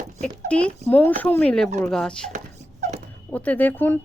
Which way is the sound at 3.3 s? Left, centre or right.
Centre.